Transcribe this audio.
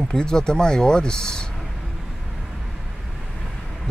Compridos ou até maiores.